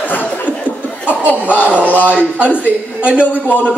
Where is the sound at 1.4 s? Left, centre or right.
Right.